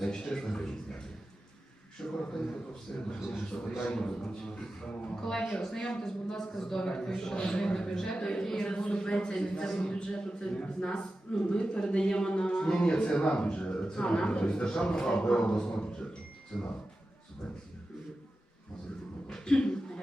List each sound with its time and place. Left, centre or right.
0.0 s a man's voice: centre
2.0 s a man's voice: centre
2.9 s a man's voice: left; by 6.7 s centre
6.7 s speech: left
7.3 s a man's voice: left
7.7 s a man's voice: left
16.5 s speech: left
19.3 s a sound: left